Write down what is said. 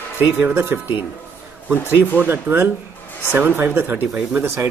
3 5 دا 15۔ ہن 3 4 دا 12، 7 5 دا 35۔ میں تاں سائیڈ۔